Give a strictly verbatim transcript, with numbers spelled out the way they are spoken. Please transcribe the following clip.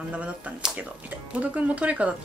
ランダムだったんですけど、痛い。誠くんもトレカだっ